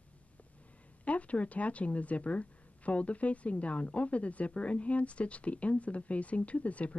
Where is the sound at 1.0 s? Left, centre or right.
Left.